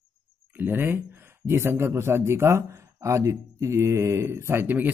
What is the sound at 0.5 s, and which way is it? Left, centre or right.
Speech, right.